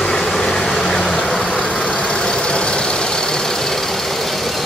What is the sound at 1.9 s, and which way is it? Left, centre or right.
Vehicle, left.